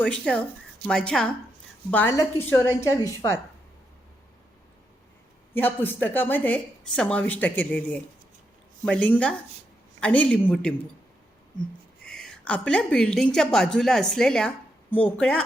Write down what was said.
गोष्ट माझ्या बालकिशोरांच्या विश्वात ह्या पुस्तकामध्ये समाविष्ट केलेली आहे. मलिंगा आणि लिंबू टिंबू. आपल्या बिल्डिंगच्या बाजूला असलेल्या मोकळ्या.